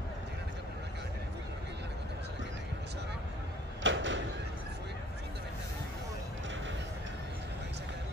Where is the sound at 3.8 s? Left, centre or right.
Right.